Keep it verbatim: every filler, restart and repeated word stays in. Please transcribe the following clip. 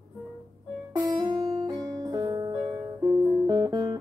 (no speech)